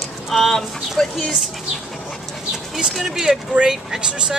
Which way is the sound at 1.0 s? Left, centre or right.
Centre.